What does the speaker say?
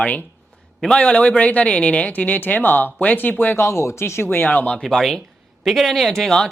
ပါတယ်။မြန်မာရိုးရာလက်ဝှေ့ပရိသတ်တွေအနေနဲ့ဒီနှစ်ထဲမှာပွဲကြီးပွဲကောင်းကိုကြည့်ရှုခွင့်ရတော့မှာဖြစ်ပါတယ်။ပြီးခဲ့တဲ့နှစ်အတွင်းက